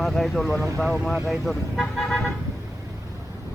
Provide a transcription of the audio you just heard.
Mga kaidol, walang tao mga kaidol.